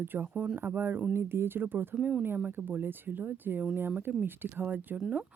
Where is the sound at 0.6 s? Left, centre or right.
Right.